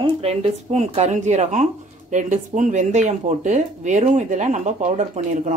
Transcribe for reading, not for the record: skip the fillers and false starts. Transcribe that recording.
2 spoon கருஞ்சீரகம், 2 spoon வெந்தயம் போட்டு வெறும் இதில் நம்ம பவுடர் பண்ணியிருக்கிறோம்.